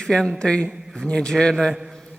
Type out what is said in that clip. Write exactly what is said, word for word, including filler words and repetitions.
Świętej w niedzielę.